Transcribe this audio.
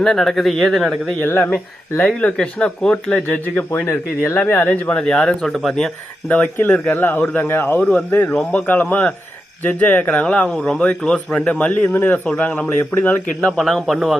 என்ன நடக்குது ஏது நடக்குது எல்லாமே லைவ் லொக்கேஷனாக கோர்ட்டில் ஜட்ஜுக்கு போயின்னு இருக்குது. இது எல்லாமே அரேஞ்ச் பண்ணது யாருன்னு சொல்லிட்டு பார்த்தீங்கன்னா இந்த வக்கீல் இருக்கார்ல அவர் தாங்க. அவர் வந்து ரொம்ப காலமாக ஜட்ஜாக கேட்குறாங்களா, அவங்க ரொம்பவே க்ளோஸ் ஃப்ரெண்டு. மல்லி இருந்துன்னு இதை சொல்கிறாங்க, நம்மளை எப்படி இருந்தாலும் கிட்னாப் பண்ணாங்க பண்ணுவாங்க.